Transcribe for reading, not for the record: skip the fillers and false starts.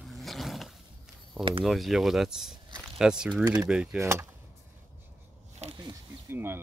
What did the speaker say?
Oh, the noise, yo, that's really big, yeah. Something's eating my